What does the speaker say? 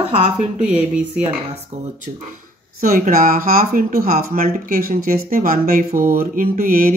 Half into ABC అని రాసుకోవచ్చు. So ఇక్కడ half into half multiplication చేస్తే 1/4 ఇంటూ ఏరియా.